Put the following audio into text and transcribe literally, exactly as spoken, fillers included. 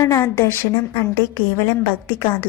దర్శనం అంటే కేవలం భక్తి కాదు.